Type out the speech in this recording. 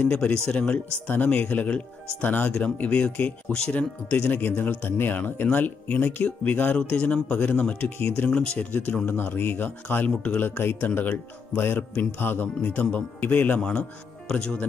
പരിസരങ്ങൾ, സ്തനമേഖലകൾ, സ്തനാഗ്രം ഇവയൊക്കെ ഉശിരൻ ഉത്തേജന കേന്ദ്രങ്ങൾ തന്നെയാണ്. എന്നാൽ ഇണയ്ക്ക് വികാരോത്തേജനം പകരുന്ന മറ്റു കേന്ദ്രങ്ങളും ശരീരത്തിലുണ്ടെന്ന് അറിയുക. കാൽമുട്ടുകൾ, കൈത്തണ്ടകൾ, വയർ പിൻഭാഗം, നിതംബം ഇവയെല്ലാമാണ് പ്രചോദന.